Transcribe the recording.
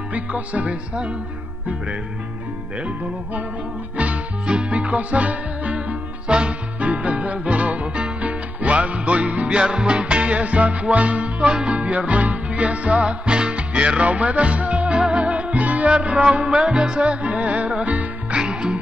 Picos se besan, libres del dolor. Sus picos se besan, libres del dolor. Cuando invierno empieza, cuando invierno empieza, tierra humedecer, tierra humedecer. Canto un